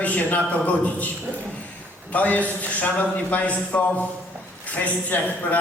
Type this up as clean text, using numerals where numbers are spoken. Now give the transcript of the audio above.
Się na to godzić. To jest, szanowni państwo, kwestia, która